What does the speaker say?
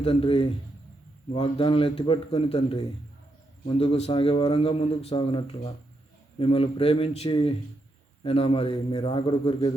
తండ్రి, వాగ్దానాలు ఎత్తిపట్టుకొని తండ్రి ముందుకు సాగే వారంగా ముందుకు సాగినట్లుగా మిమ్మల్ని ప్రేమించి అయినా మరి మీ రాకడ కొరకు.